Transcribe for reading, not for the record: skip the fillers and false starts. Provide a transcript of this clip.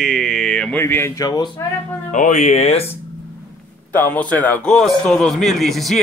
Muy bien, chavos. Hoy es... Estamos en agosto 2017.